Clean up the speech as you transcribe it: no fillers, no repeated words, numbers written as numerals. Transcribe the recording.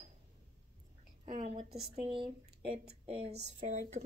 With this thingy, it is for like